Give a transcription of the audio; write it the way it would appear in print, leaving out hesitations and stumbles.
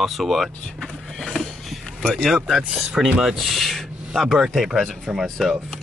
Also watch. But yep, that's pretty much a birthday present for myself.